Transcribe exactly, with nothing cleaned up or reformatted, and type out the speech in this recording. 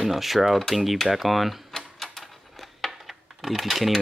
You know, shroud thingy back on. If you can't even